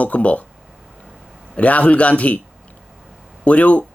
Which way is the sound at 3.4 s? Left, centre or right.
Left.